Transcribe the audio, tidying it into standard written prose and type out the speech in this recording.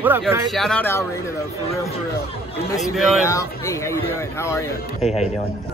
What up, Yo, shout out Al Rader though, for real, for real. We miss you doing? Al. Hey, how you doing? How are you? Hey, how you doing?